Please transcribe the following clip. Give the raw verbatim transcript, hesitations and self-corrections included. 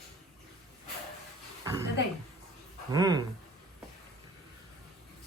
Daday. Hmm.